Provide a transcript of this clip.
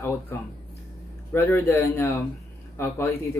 Outcome, rather than a qualitative.